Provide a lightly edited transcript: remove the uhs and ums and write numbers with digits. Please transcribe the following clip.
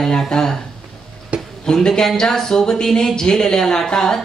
लाटा, हुंदक्यांच्या सोबतीने झेलल्या लाटा.